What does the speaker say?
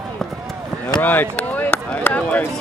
All right. Boys.